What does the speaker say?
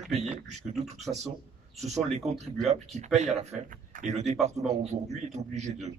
Payer, puisque de toute façon, ce sont les contribuables qui payent à la fin. Et le département aujourd'hui est obligé de